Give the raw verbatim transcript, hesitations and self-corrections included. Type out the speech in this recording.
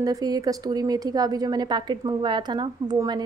अंदर फिर ये कस्तूरी मेथी का भी जो मैंने पैकेट मंगवाया था ना, वो मैंने।